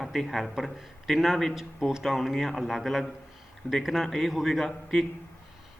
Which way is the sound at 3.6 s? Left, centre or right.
Left.